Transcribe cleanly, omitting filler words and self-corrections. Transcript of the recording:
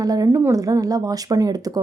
நல்லா 2-3 தடவை நல்லா வாஷ் பண்ணி எடுத்துக்கோ.